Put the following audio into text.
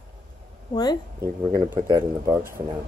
What? We're going to put that in the box for now.